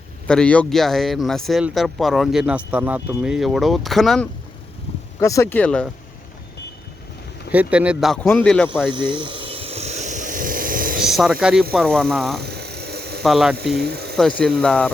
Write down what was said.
तर योग्य आहे, नसेल तर परवानगी नसताना तुम्ही एवढं उत्खनन कसं केलं हे त्यांनी दाखवून दिलं पाहिजे. सरकारी परवाना, तलाठी, तहसीलदार.